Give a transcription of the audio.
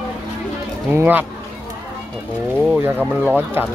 งับ โอ้โหยังกับมันร้อนจัด